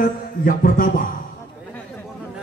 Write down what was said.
Yang pertama.